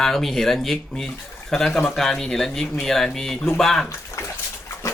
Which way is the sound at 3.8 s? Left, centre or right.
Left.